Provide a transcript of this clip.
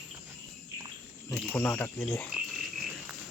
पुन्हा टाकलेली आहे.